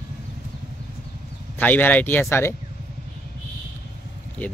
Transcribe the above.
Thai variety है सारे। ये।